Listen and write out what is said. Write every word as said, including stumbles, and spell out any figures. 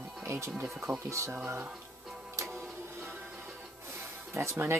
Agent difficulty, so uh, that's my next.